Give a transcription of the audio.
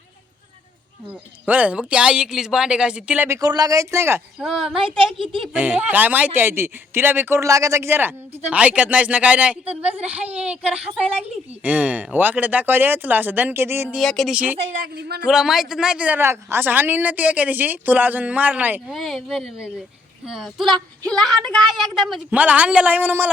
बरं बघ, ती आई एकलीच भांडे घासते, तिला बी करू लागायच नाही का? हो, माहित आहे किती पण लय काय माहिती आहे ती, तिला बी करू लागायचा की जरा. तिथं ऐकत नाहीस ना काय नाही. तिथून बसून हाय कर हसायला लागली की. वाकडे दाखवा द्या तुला, असं दणके देईन ती एका दिवशी. हसायला लागली म्हणा. तुला माहितच नाही तिचा राग, असं हाणीन ना ती एका दिवशी, तुला अजून मार नाही. होय, बरं बरं. हं, तुला हे लहान गाय एकदा म्हणजे मला हाणलेला आहे म्हणून मला.